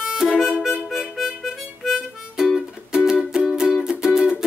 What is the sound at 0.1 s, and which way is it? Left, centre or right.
Harmonica, centre.